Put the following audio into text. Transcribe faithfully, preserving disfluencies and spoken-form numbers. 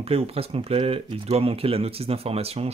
Complet ou presque complet, il doit manquer la notice d'information.